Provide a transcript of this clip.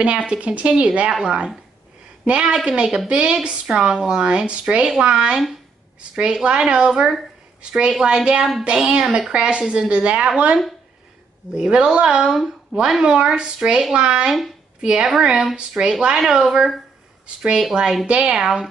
Have to continue that line. Now I can make a big strong line, straight line, straight line over, straight line down, bam, it crashes into that one. Leave it alone. One more, straight line, if you have room, straight line over, straight line down.